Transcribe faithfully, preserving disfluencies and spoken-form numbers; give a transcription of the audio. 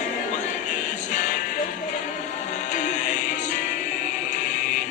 Wonders of your mighty.